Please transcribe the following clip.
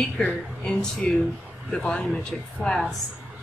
Beaker into the volumetric flask.